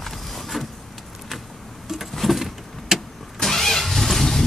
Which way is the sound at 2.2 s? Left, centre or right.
Centre.